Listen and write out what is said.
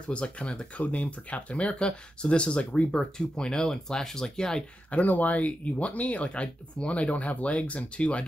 Was like kind of the code name for Captain America. So this is like Rebirth 2.0, and Flash is like, yeah, I don't know why you want me. Like, one, I don't have legs, and two, I